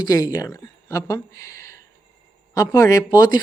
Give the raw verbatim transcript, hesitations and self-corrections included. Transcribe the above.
ചെയ്യുകയാണ്. അപ്പം അപ്പോഴേ പോത്തി.